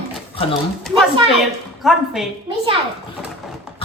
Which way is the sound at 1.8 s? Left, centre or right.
Centre.